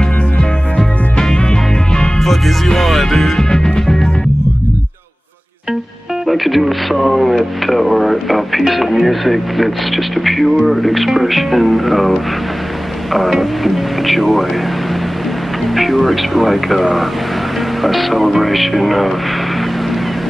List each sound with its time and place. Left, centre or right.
1.3 s music: left
2.1 s music: centre
6.2 s speech: centre
15.6 s speech: centre